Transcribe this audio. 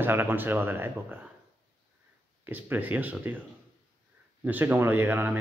Se habrá conservado de la época. Que es precioso, tío. No sé cómo lo llegaron a meter.